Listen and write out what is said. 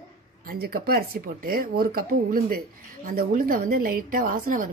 5 cup அரிசி போட்டு 1 cup உளுந்து. அந்த உளுந்தை வந்து லைட்டாக வாசனை வரும்.